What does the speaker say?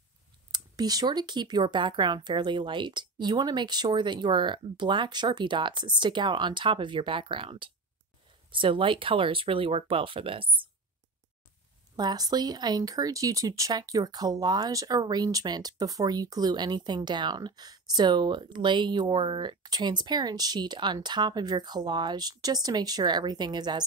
Be sure to keep your background fairly light. You want to make sure that your black Sharpie dots stick out on top of your background. So light colors really work well for this. Lastly, I encourage you to check your collage arrangement before you glue anything down. So lay your transparent sheet on top of your collage just to make sure everything is as